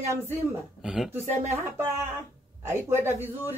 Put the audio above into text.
Mzima. Tuseme hapa haikuenda vizuri.